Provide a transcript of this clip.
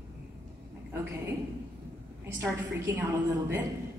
Like, okay. I start freaking out a little bit.